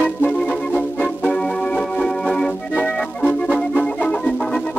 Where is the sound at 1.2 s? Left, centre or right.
Centre.